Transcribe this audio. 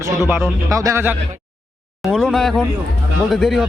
শুধু বারণ, তাও দেখা যাক। হলো না এখন বলতে দেরি হবে।